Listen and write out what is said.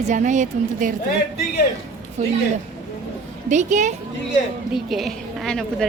ಜನ ಏತುಂತದೇ ಇರ್ತದೆ full. DK DK ಆಯನ ಪುದರ್.